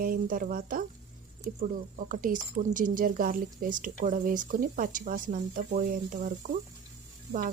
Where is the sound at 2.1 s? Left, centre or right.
Right.